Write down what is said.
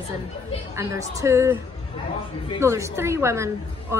And there's three women.